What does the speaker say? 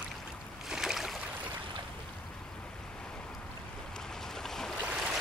(no speech)